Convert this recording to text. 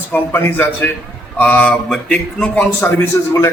Companies আছে, টেকনোকন services বলে।